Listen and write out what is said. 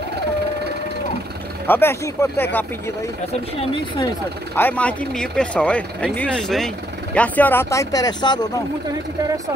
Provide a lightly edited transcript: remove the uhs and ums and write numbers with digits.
Robertinho, quanto é que tá pedindo aí? Essa bichinha é 1.100, sabe? Ah, é mais de 1.000, pessoal, é 1.100. E a senhora já tá interessada ou não? Tem muita gente interessada.